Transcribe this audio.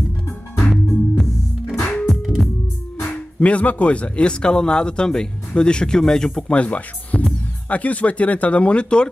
Mesma coisa, escalonado também. Eu deixo aqui o médio um pouco mais baixo. Aqui você vai ter a entrada monitor.